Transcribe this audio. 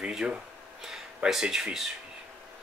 Vídeo vai ser difícil.